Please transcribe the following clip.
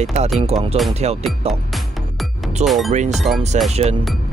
大庭广众跳 TikTok，做 brainstorm session。